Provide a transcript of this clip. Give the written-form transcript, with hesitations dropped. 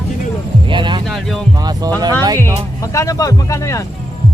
Yan ha. Original yung Mga solar light, no? Magkano boss? Magkano yan?